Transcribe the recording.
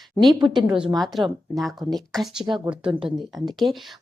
నీ పుట్టినరోజు మాత్రం నాకు నిక్కచ్చిగా గుర్తుంటుంది. అందుకే.